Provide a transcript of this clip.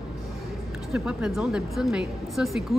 Je suis pas pretzel d'habitude, mais ça, c'est cool.